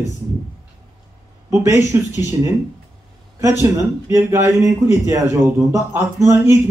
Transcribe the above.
Bu 500 kişinin kaçının bir gayrimenkul ihtiyacı olduğunda aklına ilk